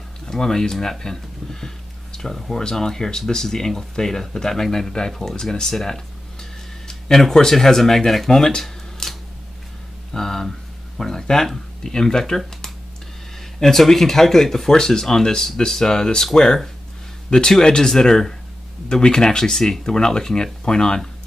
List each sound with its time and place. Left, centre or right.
0.3 s speech: centre
9.0 s a sound: centre
11.0 s speech: centre
19.5 s speech: centre
19.9 s speech: centre